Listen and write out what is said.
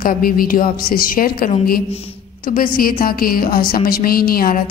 का भी वीडियो आपसे शेयर करूँगी। तो बस ये था कि समझ में ही नहीं आ रहा।